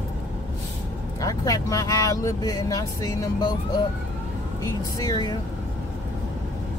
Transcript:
I cracked my eye a little bit and I seen them both up eating cereal.